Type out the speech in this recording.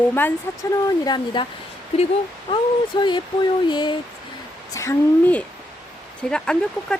54,000원이랍니다. 그리고 아우 저 예뻐요. 예, 장미. 제가 안겨꽃.